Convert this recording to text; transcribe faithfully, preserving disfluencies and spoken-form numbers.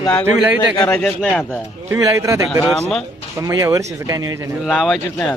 तुम्ही लावित आहे का? करायचेच नाही आता. तुम्ही लावित राहता का दरवर्षी? हा, मग. पण मग या वर्षीचं काय नियोजन आहे? लावायचेच नाही.